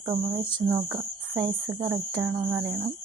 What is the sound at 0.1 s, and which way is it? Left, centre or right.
Speech, centre.